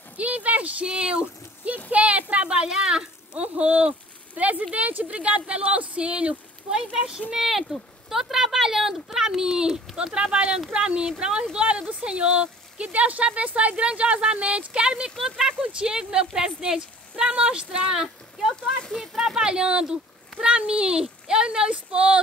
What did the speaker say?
Que investiu, que quer trabalhar, honrou. Presidente, obrigado pelo auxílio. Foi investimento. Tô trabalhando pra mim, tô trabalhando pra mim, pra honra e glória do Senhor. Que Deus te abençoe grandiosamente. Quero me encontrar contigo, meu presidente, pra mostrar que eu tô aqui trabalhando pra mim, eu e meu esposo.